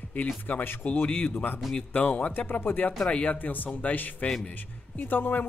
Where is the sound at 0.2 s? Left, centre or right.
Left.